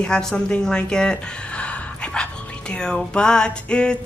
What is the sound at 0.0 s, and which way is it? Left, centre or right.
Music, centre.